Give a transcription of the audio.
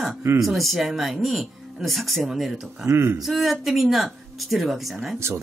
その試合前に作戦を練るとか、そうやってみんな来てるわけじゃない。そう。